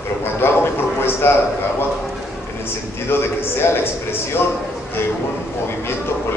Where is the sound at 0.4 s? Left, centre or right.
Left.